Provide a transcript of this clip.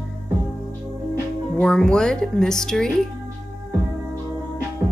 Wormwood Mystery.